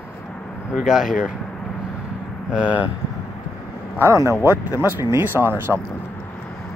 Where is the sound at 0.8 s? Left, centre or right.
Centre.